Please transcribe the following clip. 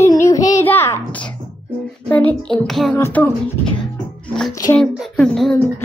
Can you hear that? Money in California.